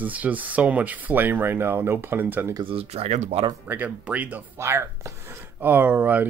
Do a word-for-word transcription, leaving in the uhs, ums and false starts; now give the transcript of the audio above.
It's just so much flame right now. No pun intended, because this dragon's about to freaking breathe the fire. Alrighty.